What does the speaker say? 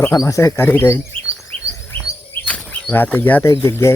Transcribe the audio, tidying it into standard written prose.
કરવાનો છે કરી જઈને. રાતે ગયા હતા એક જગ્યાએ.